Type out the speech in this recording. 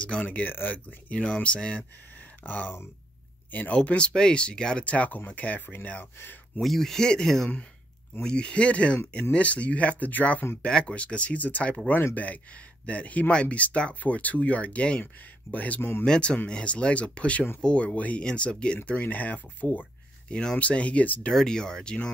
It's going to get ugly. You know what I'm saying? In open space, you got to tackle McCaffrey. Now, when you hit him initially, you have to drop him backwards because he's the type of running back that he might be stopped for a 2-yard game, but his momentum and his legs will push him forward where he ends up getting 3.5 or 4. You know what I'm saying? He gets dirty yards. You know what